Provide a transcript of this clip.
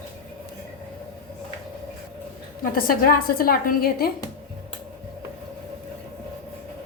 आता सगळं असंच लाटून घेते.